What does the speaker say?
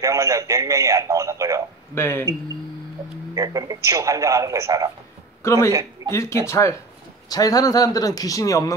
병 환자 100명이 안 나오는 거예요. 네. 예, 그 미치고 환장하는 거예요, 사람. 그러면 이렇게 잘 사는 사람들은 귀신이 없는